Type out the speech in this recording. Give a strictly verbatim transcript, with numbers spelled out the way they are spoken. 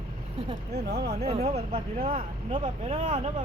Nó là nó nó bà bà tí đó, nó bà bé đó, nó bà.